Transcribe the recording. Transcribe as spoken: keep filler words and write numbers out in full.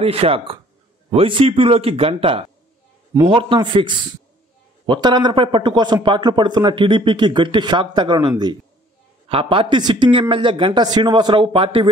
Shock, వైసీపీలోకి గంట, ముహూర్తం ఫిక్స్. ఉత్తరాంధ్రపై పట్టు కోసం పాట్లు పడుతున్న టీడీపీకి గట్టి షాక్ తగలనుంది. ఆ party sitting M L A Ganta Srinivasarao party.